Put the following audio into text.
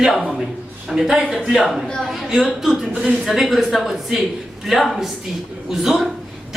Плямами. Пам'ятаєте, плями? І от тут він, подивіться, використав оцей плямистий узор.